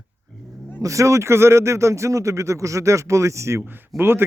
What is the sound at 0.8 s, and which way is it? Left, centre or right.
Speech, right.